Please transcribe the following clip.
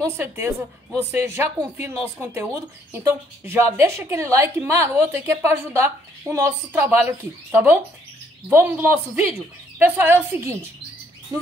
Com certeza você já confia no nosso conteúdo, então já deixa aquele like maroto aí que é para ajudar o nosso trabalho aqui, tá bom? Vamos no nosso vídeo? Pessoal, é o seguinte, no